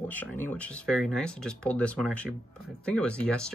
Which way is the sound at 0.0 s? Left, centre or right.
Centre.